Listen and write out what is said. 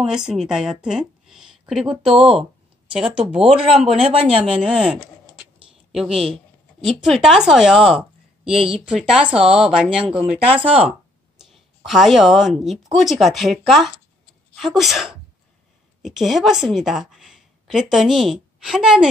했습니다. 여하튼. 그리고 또 제가 또 뭐를 한번 해봤냐면은 여기 잎을 따서요. 얘 잎을 따서 만냥금을 따서 과연 잎꽂이가 될까? 하고서 이렇게 해봤습니다. 그랬더니 하나는